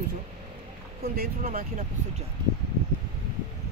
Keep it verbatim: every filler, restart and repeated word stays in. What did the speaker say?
Con dentro una macchina posteggiata.